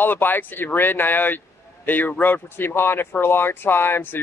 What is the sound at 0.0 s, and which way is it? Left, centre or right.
Speech, left.